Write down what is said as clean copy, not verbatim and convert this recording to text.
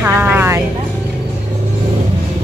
Hi.